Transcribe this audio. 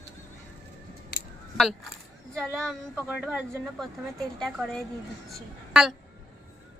চলো, আমি পকোড়াটা ভাজার জন্য প্রথমে তেলটা কড়াইয়ে দিয়ে দিচ্ছি।